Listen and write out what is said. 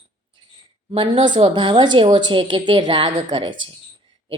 મનનો સ્વભાવ જ એવો છે કે તે રાગ કરે છે.